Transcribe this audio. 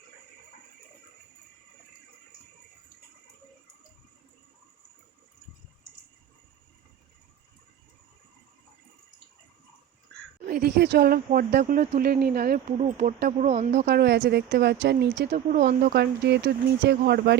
এদিকে চলো পর্দাগুলো তুলে নিই, নাহলে পুরো উপরটা পুরো অন্ধকার হয়ে আছে দেখতে পাচ্ছ। আর নিচে তো পুরো অন্ধকার, যেহেতু নিচে ঘর বাড়ি।